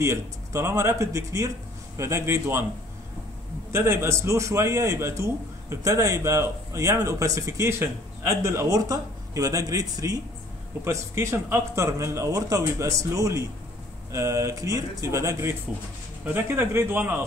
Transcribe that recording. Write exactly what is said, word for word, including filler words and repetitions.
Cleared. طالما rapid cleared يبقى ده grade واحد. ابتدى يبقى slow شوية يبقى اتنين. ابتدى يبقى يعمل opacification قد الاورطه يبقى ده grade تلاتة. Opacification أكتر من الاورطه ويبقى slowly cleared يبقى ده grade أربعة. فده كده grade واحد على.